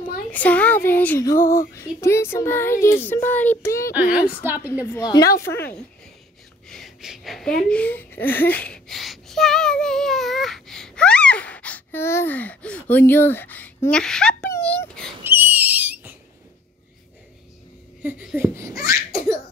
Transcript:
Savage, no. Did somebody bring? I'm stopping the vlog. No, fine. Then yeah. Ah. When you're not happening.